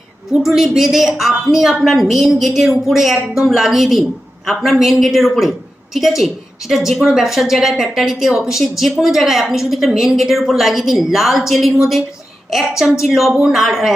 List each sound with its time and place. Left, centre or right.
0.3 s a woman's voice: centre